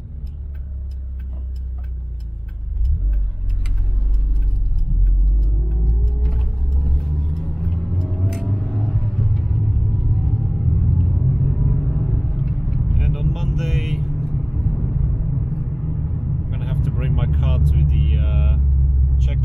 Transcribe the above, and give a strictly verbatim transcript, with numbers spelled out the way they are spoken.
And on Monday, I'm gonna have to bring my car to the uh, check.